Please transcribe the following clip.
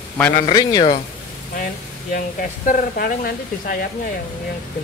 Mainan ring ya. Main yang caster paling nanti di sayapnya yang.